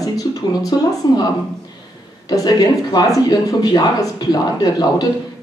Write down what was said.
Sie zu tun und zu lassen haben. Das ergänzt quasi Ihren Fünfjahresplan, der lautet: